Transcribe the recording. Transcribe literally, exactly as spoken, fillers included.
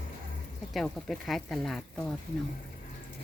พระเจ้าก็ไปขายตลาดต่อพี่น้อง